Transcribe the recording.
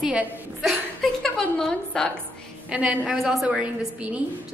See it. So I kept on long socks. And then I was also wearing this beanie.